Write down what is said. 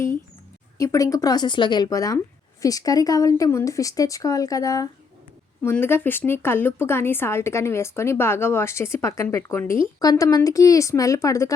ఇప్పుడు ఇంకా ప్రాసెస్లోకి వెళ్ళిపోదాం. ఫిష్ కర్రీ కావాలంటే ముందు ఫిష్ తెచ్చుకోవాలి కదా. ముందుగా ఫిష్ని కల్లుప్పు కానీ సాల్ట్ కానీ వేసుకొని బాగా వాష్ చేసి పక్కన పెట్టుకోండి. కొంతమందికి స్మెల్ పడదు.